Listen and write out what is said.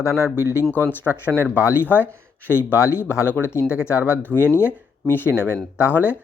দানার বিল্ডিং কনস্ট্রাকশনের বালি হয়, সেই বালি ভালো করে 3 থেকে 4 বার ধুয়ে নিয়ে মিশিয়ে নেবেন। তাহলে।